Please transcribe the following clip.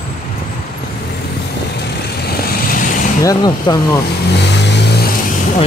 Jednostavno.